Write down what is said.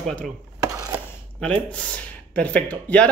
4. ¿Vale? Perfecto. Y ahora